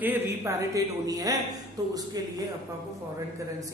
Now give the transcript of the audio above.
Repatriate होनी है तो उसके लिए अपन को फॉरेन करेंसी।